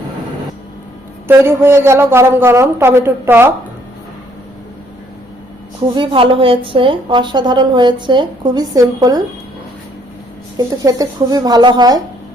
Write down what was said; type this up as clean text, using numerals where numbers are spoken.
তৈরি হয়ে গেল গরম গরম টমেটোর টক। খুবই ভালো হয়েছে, অসাধারণ হয়েছে, খুবই সিম্পল, কিন্তু খেতে খুবই ভালো হয়।